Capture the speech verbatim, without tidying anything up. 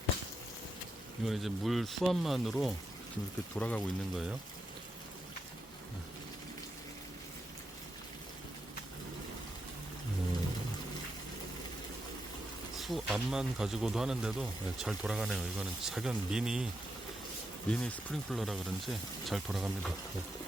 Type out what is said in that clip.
이건 이제 물 수압만으로 지금 이렇게 돌아가고 있는 거예요. 어, 수압만 가지고도 하는데도 잘 돌아가네요. 이거는 작은 미니 미니 스프링클러라 그런지 잘 돌아갑니다. 네.